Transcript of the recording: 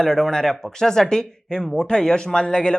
लढवणाऱ्या पक्षासाठी हे मोठं यश मानलं गेलं.